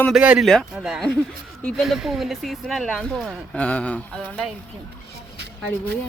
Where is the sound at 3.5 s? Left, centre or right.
Centre.